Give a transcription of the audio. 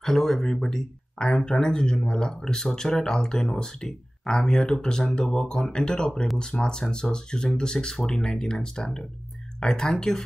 Hello everybody, I am Pranay Jhunjhunwala, researcher at Aalto University. I am here to present the work on interoperable smart sensors using the 61499 standard. I thank you.